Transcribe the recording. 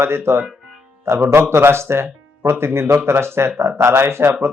দিত। তারপর ডক্টর আসছে, প্রত্যেকদিন ডক্টর আসছে, তারা এসে।